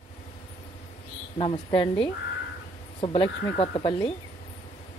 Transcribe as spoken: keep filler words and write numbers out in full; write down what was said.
నమస్తే అండి, సుబ్బలక్ష్మి కొత్తపల్లి.